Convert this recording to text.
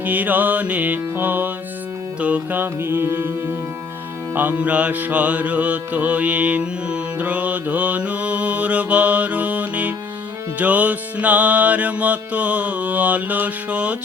কিরণে অস্তগামী। আমরা শরত ইন্দ্রধনুর বরণে জ্যোৎস্নার মতো অলস।